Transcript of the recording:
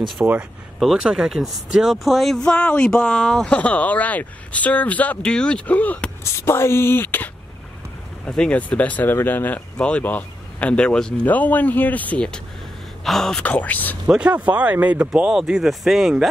For, but looks like I can still play volleyball. All right, serves up, dudes. Spike! I think that's the best I've ever done at volleyball. And there was no one here to see it. Of course. Look how far I made the ball do the thing.